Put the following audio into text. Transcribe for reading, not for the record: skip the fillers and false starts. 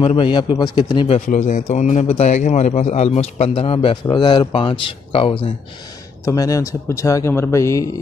उमर भाई आपके पास कितनी बफलोज़ हैं? तो उन्होंने बताया कि हमारे पास आलमोस्ट 15 बफलोज़ हैं और 5 काउज़ हैं। तो मैंने उनसे पूछा कि उमर भाई,